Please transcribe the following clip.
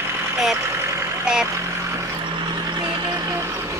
Pep, pep. Pip, pip, pip.